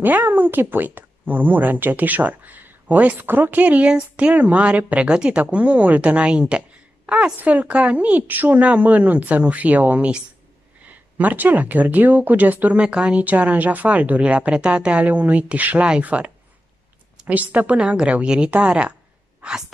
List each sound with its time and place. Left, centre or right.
0.0 s speech: right
7.1 s a sound: centre
7.3 s speech: right
12.8 s speech: centre
17.3 s speech: right